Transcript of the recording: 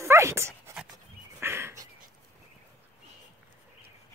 Fight!